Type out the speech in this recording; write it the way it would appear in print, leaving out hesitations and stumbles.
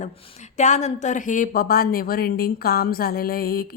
त्यानंतर हे बाबा नेव्हर एंडिंग काम झालेलं आहे. एक.